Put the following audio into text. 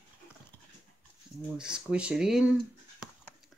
We'll squish it in.